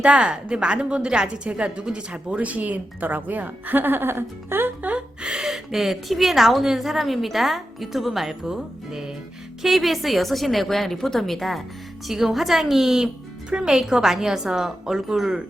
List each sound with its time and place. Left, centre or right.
0.0 s a woman's voice: centre
5.2 s a woman's voice: centre